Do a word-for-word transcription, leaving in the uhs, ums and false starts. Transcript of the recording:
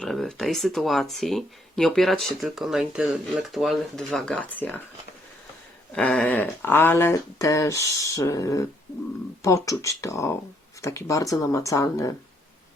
Żeby w tej sytuacji nie opierać się tylko na intelektualnych dywagacjach, ale też poczuć to w taki bardzo namacalny